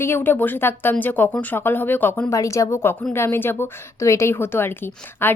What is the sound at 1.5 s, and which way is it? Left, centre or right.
Speech, left.